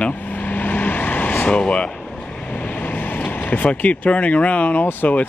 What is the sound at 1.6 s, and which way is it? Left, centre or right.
Speech, left.